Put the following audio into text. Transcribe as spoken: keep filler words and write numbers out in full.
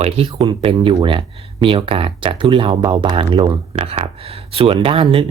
ที่คุณเป็นอยู่เนี่ยมีโอกาสจะทุเลาเบาบางลงนะครับ ส่วนด้าน